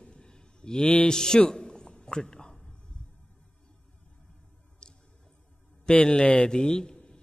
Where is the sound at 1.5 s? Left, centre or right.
Centre.